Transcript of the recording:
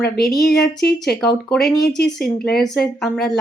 আমরা বেরিয়ে যাচ্ছি, চেক আউট করে নিয়েছি সিনক্লেয়ার্সের আমরা।